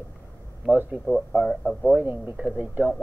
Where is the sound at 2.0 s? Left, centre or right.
Right.